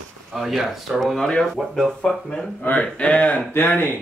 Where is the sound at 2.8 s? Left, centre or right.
Left.